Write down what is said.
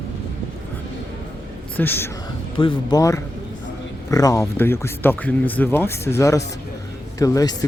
Це ж пивбар "Правда", якось так він називався. Зараз Телесі.